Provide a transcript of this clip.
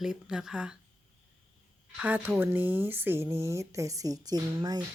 ลิปนะคะ ผ้าโทนนี้สีนี้แต่สีจริงไม่